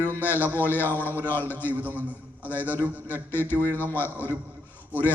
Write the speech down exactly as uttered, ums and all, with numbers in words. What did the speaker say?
വീഴുന്ന ഇല പോലെയാവണം ഒരാളുടെ ജീവിതമെന്ന്. അതായത് ഒരു ഞെട്ടേറ്റ് വീഴുന്ന മ- ഒരു ഒരു.